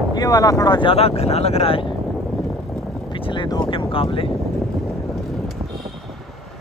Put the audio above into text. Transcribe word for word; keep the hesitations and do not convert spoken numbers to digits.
ये वाला थोड़ा ज़्यादा घना लग रहा है पिछले दो के मुकाबले।